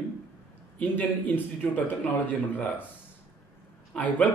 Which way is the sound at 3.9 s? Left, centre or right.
Left.